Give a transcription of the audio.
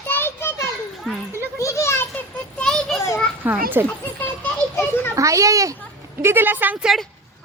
हा, चल. हा, ये ये, दीदीला सांग चढ.